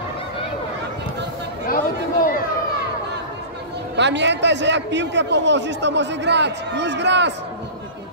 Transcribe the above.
Brawo, Tymon! Pamiętaj, że jak piłkę położysz, to może grać. Już grasz!